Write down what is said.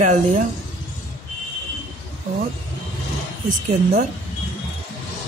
डाल दिया और इसके अंदर।